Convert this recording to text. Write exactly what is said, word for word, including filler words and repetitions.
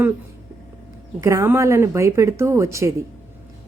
గ్రామాలను భయపెడుతూ వచ్చేది.